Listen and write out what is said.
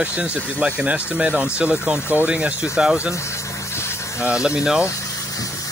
Questions, if you'd like an estimate on silicone coating S2000, let me know.